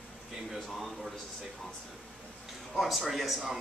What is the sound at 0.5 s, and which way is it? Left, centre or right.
Speech, centre.